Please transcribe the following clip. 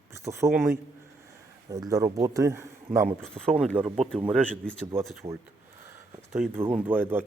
Пристосований для роботи, нами пристосований для роботи в мережі 220 вольт. Стоїть двигун 2,2.